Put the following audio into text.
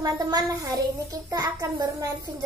Teman-teman, hari ini kita akan bermain finger.